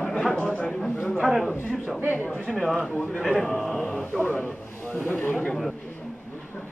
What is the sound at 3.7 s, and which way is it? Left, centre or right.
Speech, left.